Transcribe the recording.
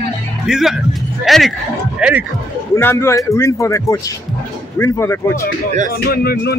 This one, Eric, unaambiwa win for the coach. Win for the coach. Yes. No.